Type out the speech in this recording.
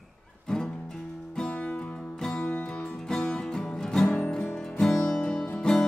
(no speech)